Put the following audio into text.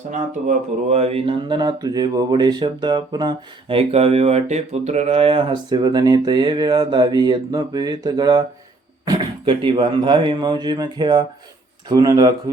तुबा पुरवावी नंदना तुझे बोबडे शब्द आपणा ऐकावे वाटे पुत्र राया. हास्यवदने तये वेळा दावी यज्ञोपवीत गळा कटी बांधावी मौजी खेळा खून दाखवी.